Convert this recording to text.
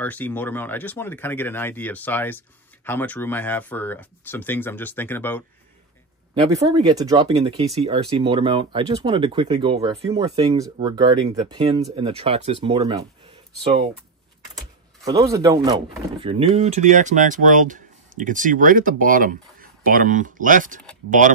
RC motor mount. I just wanted to kind of get an idea of size, how much room I have for some things I'm just thinking about. Now, before we get to dropping in the KCRC motor mount, I just wanted to quickly go over a few more things regarding the pins and the Traxxas motor mount. So for those that don't know, if you're new to the X-Maxx world, you can see right at the bottom, bottom left, bottom